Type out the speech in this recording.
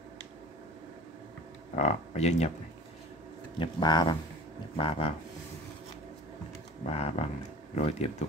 Đó, bây giờ nhập này, nhập 3 bằng, nhập 3 vào, 3 bằng, rồi tiếp tục.